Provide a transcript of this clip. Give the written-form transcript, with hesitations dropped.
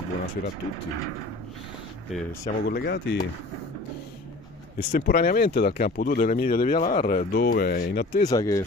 Buonasera a tutti. Siamo collegati estemporaneamente dal campo 2 dell'Emilia de Vialar, dove in attesa che